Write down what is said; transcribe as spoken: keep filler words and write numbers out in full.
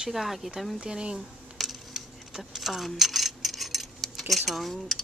Chicas, aquí también tienen estas um, que son.